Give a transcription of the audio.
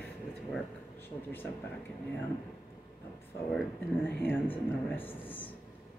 With work, shoulders up, back and down, up, forward, and then the hands and the wrists.